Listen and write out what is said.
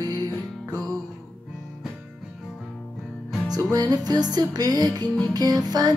Where it goes. So when it feels too big and you can't find